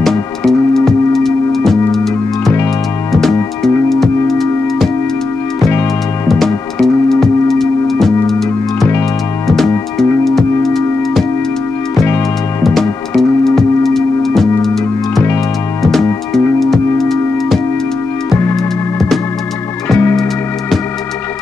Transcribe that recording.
(no speech)